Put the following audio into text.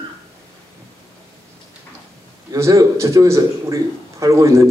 요새 저쪽에서 우리 팔고 있는.